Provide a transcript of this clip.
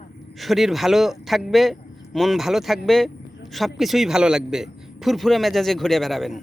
শরীর ভালো থাকবে, মন ভালো থাকবে, সব কিছুই ভালো লাগবে, ফুরফুরে মেজাজে ঘুরে বেড়াবেন।